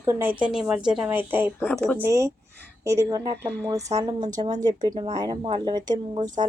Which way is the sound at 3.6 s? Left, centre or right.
Centre.